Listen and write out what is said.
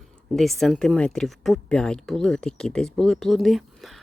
Десь сантиметрів по 5 були, отакі десь були плоди.